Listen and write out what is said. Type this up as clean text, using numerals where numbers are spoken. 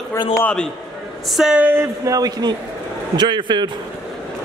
We're in the lobby. Save! Now we can eat. Enjoy your food.